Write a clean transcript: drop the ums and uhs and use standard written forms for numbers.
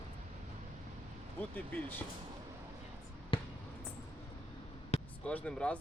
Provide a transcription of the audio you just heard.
Бути більше. З кожним разом.